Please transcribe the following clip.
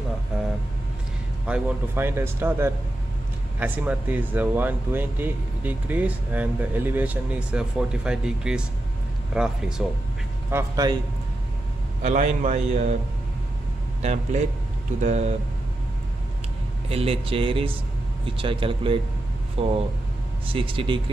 I want to find a star that azimuth is 120 degrees and the elevation is 45 degrees roughly. So after I align my template to the LH Aries, which I calculate for 60 degree.